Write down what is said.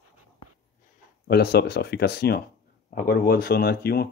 Olha só, pessoal, fica assim, ó. Agora eu vou adicionar aqui uma